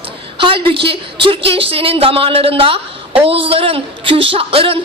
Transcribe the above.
Halbuki Türk gençliğinin damarlarında Oğuzların, Kürşatların,